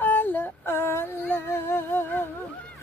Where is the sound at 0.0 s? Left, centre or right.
Left.